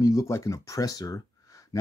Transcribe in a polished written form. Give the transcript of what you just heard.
You look like an oppressor.